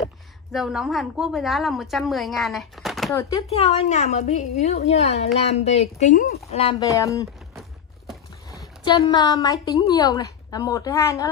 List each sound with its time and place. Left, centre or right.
0.5 s a woman's voice: centre
3.3 s a woman's voice: left
8.5 s a woman's voice: centre